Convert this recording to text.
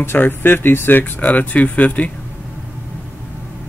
I'm sorry, 56 out of 250.